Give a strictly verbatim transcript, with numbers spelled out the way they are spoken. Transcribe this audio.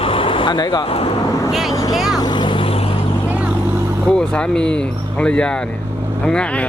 อันไหนก็ แก่อีกแล้ว คู่สามีภรรยาเนี่ยทำงานนะ